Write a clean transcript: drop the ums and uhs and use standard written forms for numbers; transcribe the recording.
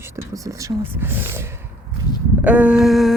Бачите, позалишалося.